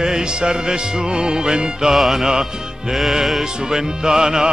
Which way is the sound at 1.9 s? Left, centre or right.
Centre.